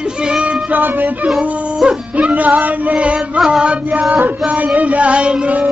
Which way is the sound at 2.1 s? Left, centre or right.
Right.